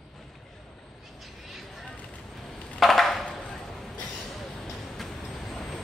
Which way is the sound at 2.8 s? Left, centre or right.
Centre.